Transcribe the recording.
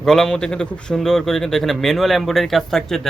গলার মধ্যে কিন্তু খুব সুন্দর করে কিন্তু এখানে ম্যানুয়াল এমব্রয়ডারি কাজ থাকছে।